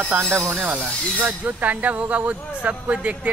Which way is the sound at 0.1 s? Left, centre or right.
Right.